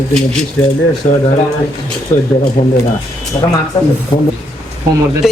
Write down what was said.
20টা হলে 6টা 14টা 15টা।